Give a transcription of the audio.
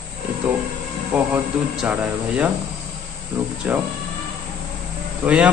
ये तो बहुत दूर जा रहा है भैया, रुक जाओ। तो यहाँ।